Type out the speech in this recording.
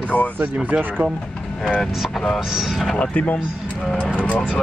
Sedím s Jožkom a Timom.